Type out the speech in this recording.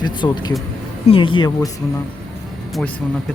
Відсотків. Ні, є, ось вона. Ось вона.